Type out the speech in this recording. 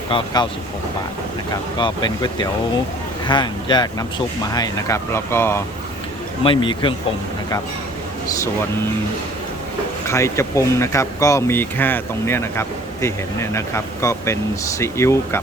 ก็ 96 บาทนะครับ ก็เป็นก๋วยเตี๋ยวแห้งแยกน้ำซุปมาให้นะครับ แล้วก็ ไม่มีเครื่องปรุงนะครับ ส่วน ใครจะปรุงนะครับ ก็มีแค่ตรงเนี้ยนะครับที่เห็นเนี่ยนะครับ ก็เป็นซีอิ๊วกับ